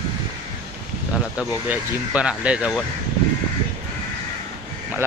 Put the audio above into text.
चला आता बघूया, जिम पण आलंय जवळ. मला.